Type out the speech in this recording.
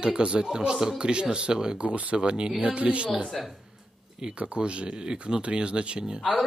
Доказать нам, что Кришна Сева и Гуру Сева, они не отличны, и какое же их внутреннее значение.